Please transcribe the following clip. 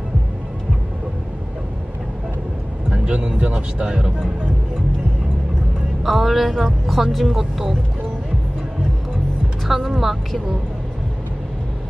안전운전합시다, 여러분. 아울렛에서 건진 것도 없고 차는 막히고.